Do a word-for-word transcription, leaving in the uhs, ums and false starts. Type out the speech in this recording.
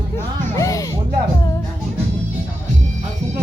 না না, বললে হবে।